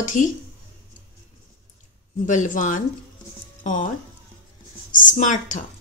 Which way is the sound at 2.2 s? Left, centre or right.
Left.